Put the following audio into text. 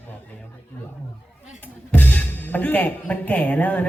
บอกแล้วไม่เชื่อ มันแก่แล้วนะ